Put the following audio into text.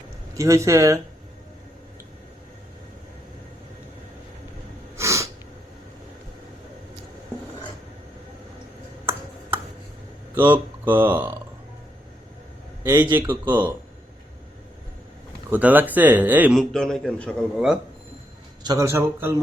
কি হয়েছে? কোকো, এই যে কোকো, ক্ষুধা লাগছে? এই মুখ দাও নাই কেন সকালবেলা? সকাল সকাল।